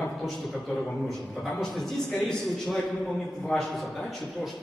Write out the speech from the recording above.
Тот, который вам нужен. Потому что здесь, скорее всего, человек выполнит вашу задачу, то, что